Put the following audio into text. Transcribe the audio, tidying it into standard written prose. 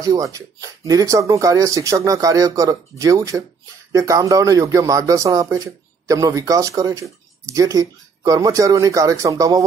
વાત છે. નિરીક્ષકનું કાર્ય શિક્ષકના કાર્ય જેવું છે. તે કામદારોને યોગ્ય માર્ગદર્શન આપે છે, તેમનો વિકાસ કરે છે, જેથી કર્મચારીઓની કાર્યક્ષમતામાં.